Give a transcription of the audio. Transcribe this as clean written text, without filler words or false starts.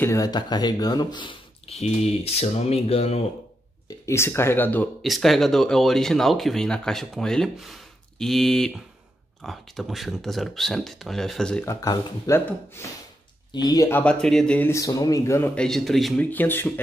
Ele vai estar carregando, que se eu não me engano, esse carregador é o original que vem na caixa com ele. E aqui tá mostrando que tá 0%, então ele vai fazer a carga completa. E a bateria dele, se eu não me engano, é de 3.500.